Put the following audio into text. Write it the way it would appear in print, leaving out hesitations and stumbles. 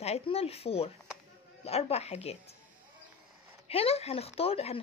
بتاعتنا ال four، الأربع حاجات. هنا هنختار.